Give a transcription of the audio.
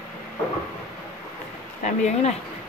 Thái miếng như này.